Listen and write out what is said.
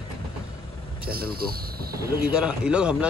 Channel को। ये लोग इधर, ये लोग हमला।